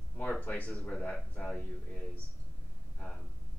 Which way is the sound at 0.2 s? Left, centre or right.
Left.